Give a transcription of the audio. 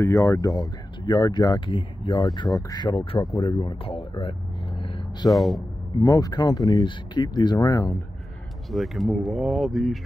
A yard dog. It's a yard jockey, yard truck, shuttle truck, whatever you want to call it, right? So most companies keep these around so they can move all these.